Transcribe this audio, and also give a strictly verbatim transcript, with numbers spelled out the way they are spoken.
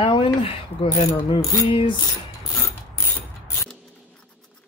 Allen, we'll go ahead and remove these.